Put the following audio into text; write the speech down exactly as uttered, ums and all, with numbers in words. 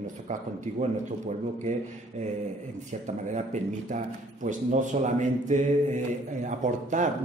Nuestro casco antiguo, en nuestro pueblo, que eh, en cierta manera permita, pues no solamente eh, aportar.